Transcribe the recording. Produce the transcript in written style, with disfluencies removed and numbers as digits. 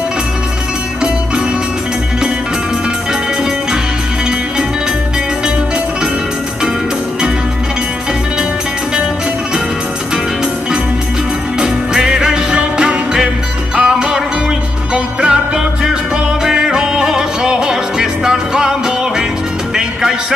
Per això cantem amb orgull contra tots els poderosos que estan famolents d'encaixar.